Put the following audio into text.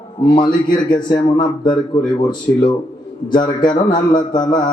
মালিকের কাছে এমন আবদার করে বসছিল, যার কারণে আল্লাহ তাআলা।